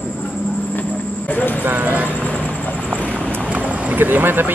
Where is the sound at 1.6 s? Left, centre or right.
Right.